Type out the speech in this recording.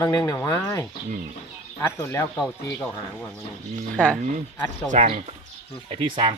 บางหนึงเนี่ยว้าย อืม อัดต้นแล้ว94 95งวดบางหนึง ค่ะ อัดเก้า สร้างไอ้ที่สร้าง